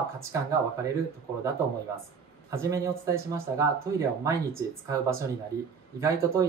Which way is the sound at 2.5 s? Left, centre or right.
Centre.